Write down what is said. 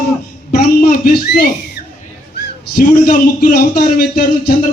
బ్రహ్మ, విష్ణు, శివుడిగా ముగ్గురు అవతారం ఎత్తారు. చంద్ర.